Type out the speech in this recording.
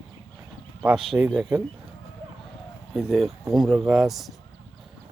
পাশেই দেখেন এই যে কুমড়ো গাছ।